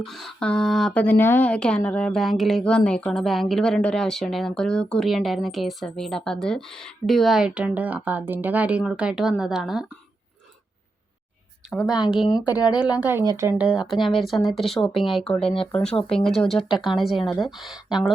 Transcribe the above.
അപ്പം ഇതിന് കാനറ ബാങ്കിലേക്ക് വന്നേക്കാണ്. ബാങ്കിൽ വരേണ്ട ഒരു ആവശ്യമുണ്ടായിരുന്നു. നമുക്കൊരു കുറി ഉണ്ടായിരുന്നു KSFBയുടെ. അപ്പോൾ അത് ഡ്യൂ ആയിട്ടുണ്ട്. അപ്പോൾ അതിന്റെ കാര്യങ്ങൾക്കായിട്ട് വന്നതാണ്. അപ്പോൾ ബാങ്കിങ് പരിപാടിയെല്ലാം കഴിഞ്ഞിട്ടുണ്ട്. അപ്പോൾ ഞാൻ വിചാരിച്ചു അന്ന് ഇത്തിരി ഷോപ്പിംഗ് ആയിക്കോട്ടെ. ഞാൻ എപ്പോഴും ഷോപ്പിംഗ് ജോജു ഒറ്റക്കാണ് ചെയ്യണത്. ഞങ്ങൾ.